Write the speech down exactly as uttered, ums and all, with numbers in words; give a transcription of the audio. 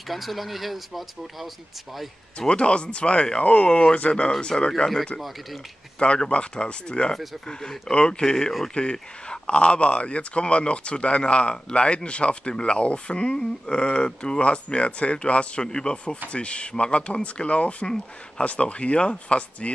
Ganz so lange her, es war zweitausendzwei. zweitausendzwei, oh, oh, ist ja noch, ist ja noch gar nicht Marketing da gemacht hast. Ja. Professor Vögele. Okay, okay. Aber jetzt kommen wir noch zu deiner Leidenschaft im Laufen. Äh, du hast mir erzählt, du hast schon über fünfzig Marathons gelaufen, hast auch hier fast jeden